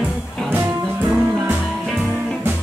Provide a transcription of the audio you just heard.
Out in the moonlight.